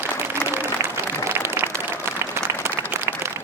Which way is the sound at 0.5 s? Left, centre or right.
Right.